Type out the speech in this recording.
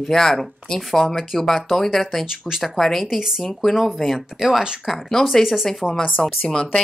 Enviaram informa que o batom hidratante custa R$ 45,90. Eu acho caro. Não sei se essa informação se mantém.